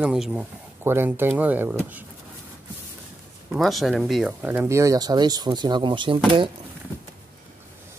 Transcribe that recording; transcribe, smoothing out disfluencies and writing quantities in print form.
Lo mismo, 49 euros. Más el envío. El envío, ya sabéis, funciona como siempre.